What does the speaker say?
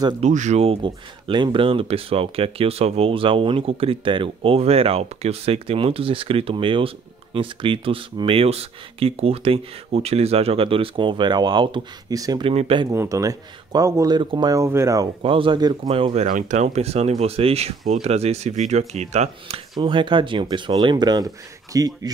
Do jogo. Lembrando, pessoal, que aqui eu só vou usar o único critério, overall, porque eu sei que tem muitos inscritos meus que curtem utilizar jogadores com overall alto e sempre me perguntam, né? Qual o goleiro com maior overall? Qual o zagueiro com maior overall? Então, pensando em vocês, vou trazer esse vídeo aqui, tá? Um recadinho, pessoal, lembrando que